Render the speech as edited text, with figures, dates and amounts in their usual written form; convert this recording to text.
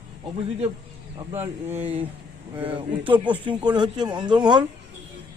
অপোজিটে আপনার উত্তর পশ্চিম কোণে হচ্ছে অন্দরমহল।